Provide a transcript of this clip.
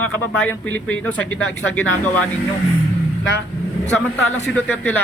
Kababayang Pilipino sa ginagawa ninyo. Na samantalang si Duterte.